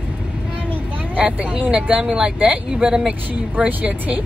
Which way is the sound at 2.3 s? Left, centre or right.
Right.